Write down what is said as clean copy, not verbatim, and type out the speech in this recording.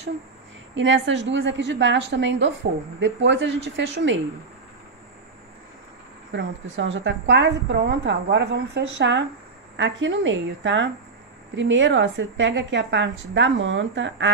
E nessas duas aqui de baixo também do forro. Depois a gente fecha o meio. Pronto, pessoal, já tá quase pronto, ó. Agora vamos fechar aqui no meio, tá? Primeiro, ó, você pega aqui a parte da manta,